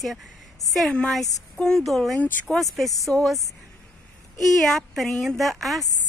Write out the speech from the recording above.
Ser mais condolente com as pessoas e aprenda a